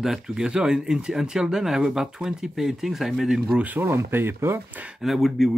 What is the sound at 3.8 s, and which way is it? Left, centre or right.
Speech, right.